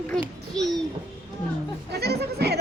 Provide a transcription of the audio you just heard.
Gucci.